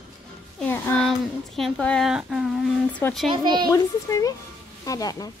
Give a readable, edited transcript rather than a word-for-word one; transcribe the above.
Yeah, it's campfire. It's watching. What is this movie? I don't know.